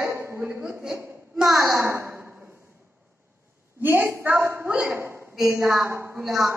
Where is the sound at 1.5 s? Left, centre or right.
Right.